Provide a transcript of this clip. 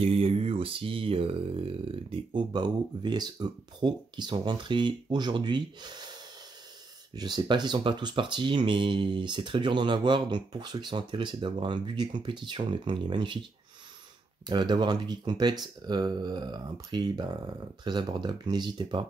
Il y a eu aussi des Obao VSE Pro qui sont rentrés aujourd'hui. Je sais pas s'ils sont pas tous partis, mais c'est très dur d'en avoir. Donc pour ceux qui sont intéressés d'avoir un buggy compétition, honnêtement il est magnifique. D'avoir un buggy compète à un prix très abordable, n'hésitez pas.